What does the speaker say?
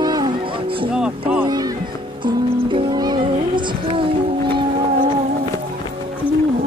तिम्रो छाया।